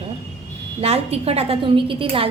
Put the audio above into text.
लाल तिखट आता तुम्ही किती लाल.